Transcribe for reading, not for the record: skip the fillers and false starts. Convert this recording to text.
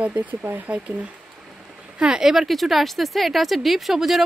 দেখি পাই হয় কিনা। হ্যাঁ, এবার কিছুটা আসতেছে। এটা হচ্ছে ডিপ সবুজের।